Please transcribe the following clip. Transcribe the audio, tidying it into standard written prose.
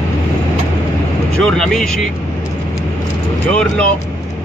Buongiorno amici, buongiorno.